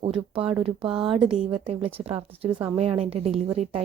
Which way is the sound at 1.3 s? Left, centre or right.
Right.